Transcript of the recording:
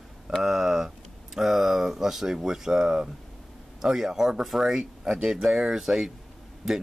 Let's see, with oh yeah, Harbor Freight. I did theirs. They didn't.